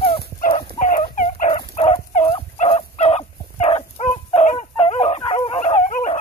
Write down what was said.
(no speech)